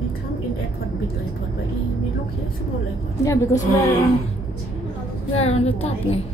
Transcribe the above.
We come in airport, big airport, but we look here, small airport. Yeah, because we are on the top.